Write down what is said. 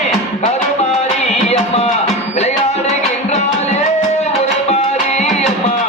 கருமாரி அம்மா விளையாடுகின்றாளே ஒரு மாரி அம்மா.